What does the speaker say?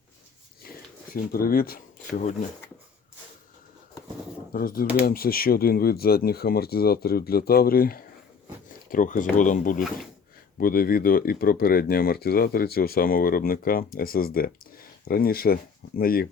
Всім привіт! Сьогодні роздивляємося ще один вид задніх амортизаторів для Таврії. Трохи згодом буде відео і про передні амортизатори цього самого виробника SSD. Раніше на їх